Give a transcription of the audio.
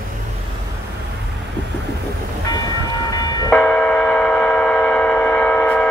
(no speech)